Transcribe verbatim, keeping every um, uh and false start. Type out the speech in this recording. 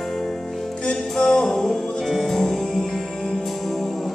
could know the pain.